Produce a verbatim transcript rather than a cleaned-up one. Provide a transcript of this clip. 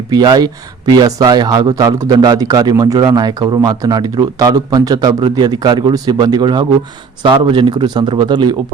CPI, PSI ಹಾಗೂ ತಾಲೂಕು ದಂಡಾಧಿಕಾರಿ ಮಂಜುಳಾ ನಾಯಕ್ ಅವರು ಮಾತನಾಡಿದರು. ತಾಲೂಕು ಪಂಚಾಯತ್ ಅಭಿವೃದ್ಧಿ ಅಧಿಕಾರಿಗಳು, ಸಿಬ್ಬಂದಿಗಳು ಹಾಗೂ ಸಾರ್ವಜನಿಕರು ಈ ಸಂದರ್ಭದಲ್ಲಿ.